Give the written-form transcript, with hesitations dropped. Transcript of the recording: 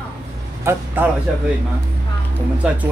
啊，打扰一下可以吗？我们在做。